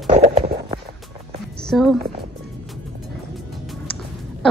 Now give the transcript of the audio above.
So.